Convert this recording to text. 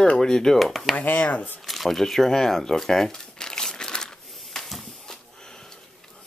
Or what do you do? My hands. Oh, just your hands, okay.